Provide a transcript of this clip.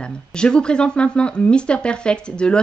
Je vous présente maintenant Mr Perfect de